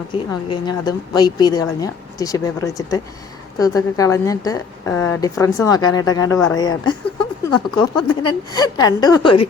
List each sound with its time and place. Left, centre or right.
0.1 s a woman's voice: centre